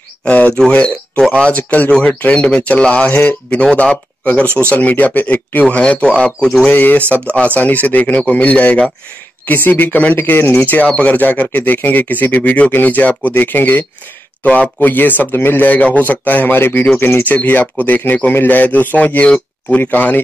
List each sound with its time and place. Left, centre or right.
0.2 s a man's voice: centre
6.7 s a man's voice: left
9.5 s a man's voice: left